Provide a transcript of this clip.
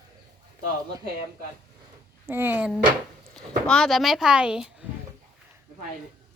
ต่อมาแถมกัน แม่น บ่แต่ไม้ไผ่ ไม้ไผ่